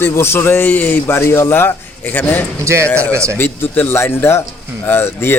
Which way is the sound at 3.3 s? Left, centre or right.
Left.